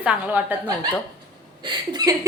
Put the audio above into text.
चांगलं वाटत नव्हतं.